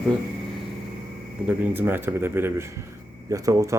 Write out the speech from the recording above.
Burada birinci mərtəbədə belə bir yataq otağı.